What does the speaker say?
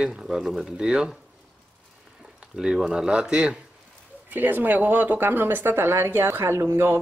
Βάλουμε λίγο αλάτι. Φίλες μου, εγώ το κάνω μες στα ταλάρια χαλουμιό.